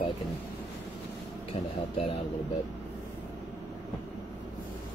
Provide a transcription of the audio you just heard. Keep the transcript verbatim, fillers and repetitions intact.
I can kind of help that out a little bit.